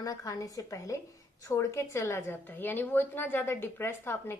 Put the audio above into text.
खाने से पहले छोड़ के चला जाता है। यानी वो इतना ज्यादा डिप्रेस था अपने।